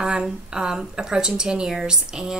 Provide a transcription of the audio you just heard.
I'm approaching 10 years, and